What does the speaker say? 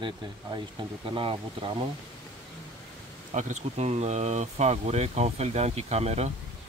Aici, pentru că n-a avut ramă. A crescut un fagure, ca un fel de anticameră.